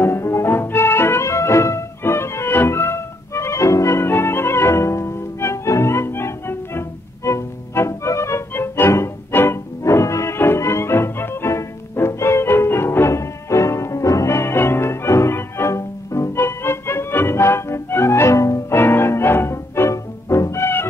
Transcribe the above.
(no speech)